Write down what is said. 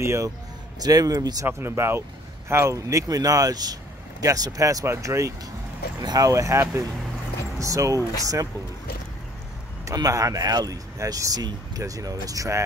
Video. Today we're going to be talking about how Nicki Minaj got surpassed by Drake and how it happened so simply. I'm behind the alley, as you see, because you know there's trash.